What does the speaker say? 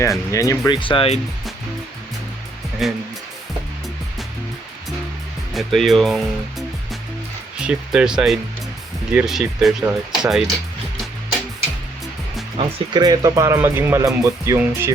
Yan yung brake side. And ito yung shifter side, gear shifter side. Ang sikreto para maging malambot yung